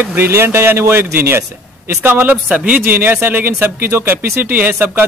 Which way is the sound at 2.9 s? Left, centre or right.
Right.